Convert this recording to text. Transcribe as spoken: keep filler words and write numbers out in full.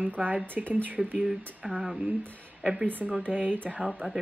I'm glad to contribute um, every single day to help other